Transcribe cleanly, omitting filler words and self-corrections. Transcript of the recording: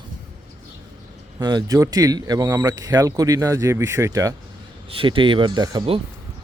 জটিল এবং আমরা খেয়াল করি না যে বিষয়টা, সেটাই এবার দেখাবো।